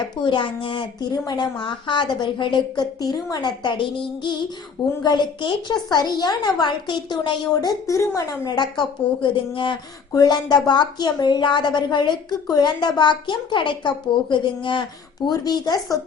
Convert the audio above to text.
போறாங்க. திருமணம் ஆகாதவர்களுக்கு திருமண தடை நீங்கி உங்களுக்கேற்ற சரியான வாழ்க்கை துணையோடு திருமணம் நடக்க போகுதுங்க. குழந்தை பாக்கியம் இல்லாதவர்களுக்கு குழந்தை பாக்கியம் கிடைக்க போகுதுங்க. பூர்வீக சொத்து.